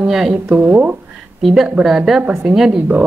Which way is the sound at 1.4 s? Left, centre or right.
Centre.